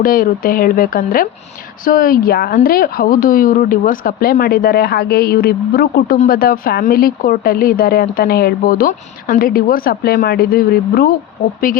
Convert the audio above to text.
ಇರುತ್ತೆ ಹೇಳಬೇಕಂದ್ರೆ. ಸೊ ಅಂದರೆ ಹೌದು, ಇವರು ಡಿವೋರ್ಸ್ಗೆ ಅಪ್ಲೈ ಮಾಡಿದ್ದಾರೆ. ಹಾಗೆ ಇವರಿಬ್ಬರು ಕುಟುಂಬದ ಫ್ಯಾಮಿಲಿ ಕೋರ್ಟಲ್ಲಿ ಇದ್ದಾರೆ ಅಂತಲೇ ಹೇಳ್ಬೋದು. ಅಂದರೆ ಡಿವೋರ್ಸ್ ಅಪ್ಲೈ ಮಾಡಿದ್ದು ಇವರಿಬ್ಬರು ಒಪ್ಪಿಗೆ.